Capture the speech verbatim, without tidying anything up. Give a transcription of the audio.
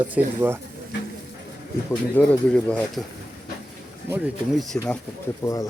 двадцять два. І помідора дуже багато. Може, тому і ціна припала.